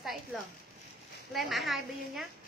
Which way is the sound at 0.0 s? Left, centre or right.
Centre.